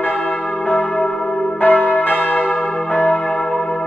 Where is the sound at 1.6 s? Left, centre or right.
Left.